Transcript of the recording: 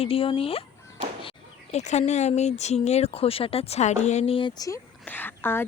Video নিয়ে। এখানে আমি ঝিঙের খোসাটা ছাড়িয়ে নিয়েছি। আর